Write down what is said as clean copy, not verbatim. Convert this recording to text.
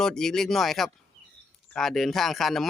รถอีกเล็กน้อยครับ ค่าเดินทาง ค่าน้ำ